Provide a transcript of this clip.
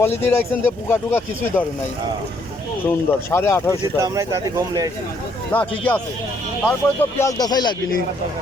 পলি দিয়ে রাখছেন যে পোকা টোকা কিছুই ধরে নাই। সুন্দর, 1850 টাকা। না ঠিকই আছে। তারপরে তো পেঁয়াজ বেচাই লাগবে নি।